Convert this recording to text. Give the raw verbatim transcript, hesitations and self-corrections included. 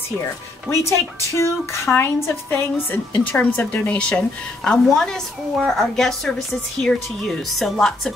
Here. We take two kinds of things in, in terms of donation. Um, one is for our guest services here to use. So lots of